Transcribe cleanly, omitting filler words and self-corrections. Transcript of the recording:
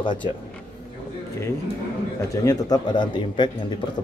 Kaca. Oke, kacanya tetap ada anti impact yang dipertebal.